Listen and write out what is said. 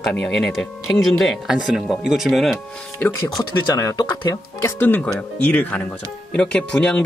감이에요. 얘네들 행주인데 안 쓰는 거. 이거 주면은 이렇게 커튼 뜯잖아요. 똑같아요. 계속 뜯는 거예요. 이를 가는 거죠. 이렇게 분양.